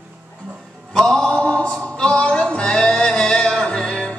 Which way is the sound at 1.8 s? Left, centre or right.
Centre.